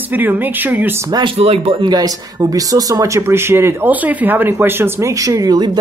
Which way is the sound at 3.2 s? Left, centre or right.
Right.